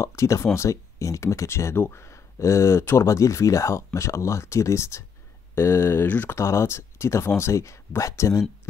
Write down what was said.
Titre foncier، يعني كما كتشاهدوا التربة ديال الفلاحة ما شاء الله، terrestre، جوج قطارات، titre foncier بواحد الثمن.